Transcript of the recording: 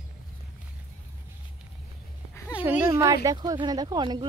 সুন্দর মাঠ দেখো, এখানে দেখো অনেকগুলো।